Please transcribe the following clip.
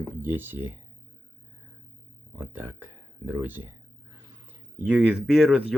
DC. Отак, друзі. USB роз'єм.